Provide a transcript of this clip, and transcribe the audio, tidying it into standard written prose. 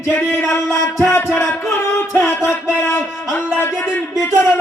যেদিন আল্লাহ ছায়া ছাড়া কোনো ছায়া থাকবে না, আল্লাহ যেদিন বিচার।